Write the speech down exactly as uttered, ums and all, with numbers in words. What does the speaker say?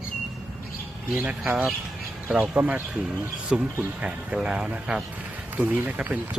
นี่นะครับ เราก็มาถึงซุ้มขุนแผนกันแล้วนะครับ ตรงนี้นะครับเป็นจุด